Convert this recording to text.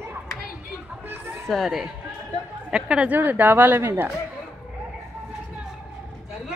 సరే, ఎక్కడ చూడు డాబాల మీద.